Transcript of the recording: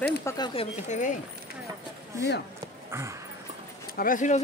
Ven para acá que se ve. Mira. A ver si lo